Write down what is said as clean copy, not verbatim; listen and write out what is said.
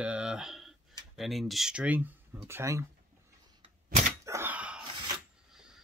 An industry, okay.